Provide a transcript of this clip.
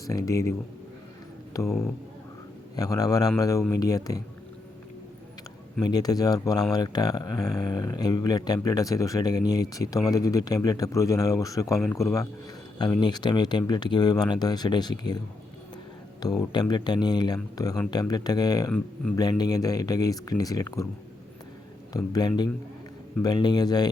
দিয়ে দিব। তো এখন আবার আমরা যাবো মিডিয়াতে। মিডিয়াতে যাওয়ার পর আমার একটা AB player template আছে, তো সেটাকে নিয়ে নিচ্ছি। তোমাদের যদি টেমপ্লেটটা প্রয়োজন হয় অবশ্যই কমেন্ট করবা, আমি নেক্সট টাইম এই টেমপ্লেটটা কীভাবে বানাতে হয় সেটাই শিখিয়ে দেবো। তো টেমপ্লেটটা নিয়ে নিলাম। তো এখন টেমপ্লেটটাকে ব্লেন্ডিংয়ে যাই, এটাকে স্ক্রিনে সিলেক্ট করব। তো ব্লেন্ডিংয়ে যাই।